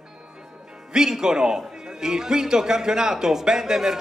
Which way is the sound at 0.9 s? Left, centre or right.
Centre.